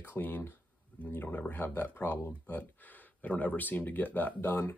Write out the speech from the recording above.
Clean, and then you don't ever have that problem, but I don't ever seem to get that done.